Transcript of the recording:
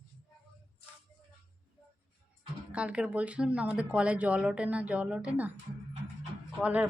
কালকের বলছিলাম না আমাদের কলে জল ওঠে না, জল ওঠে না, কলের।